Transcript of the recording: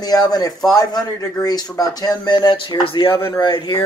The oven at 500 degrees for about 10 minutes. Here's the oven right here.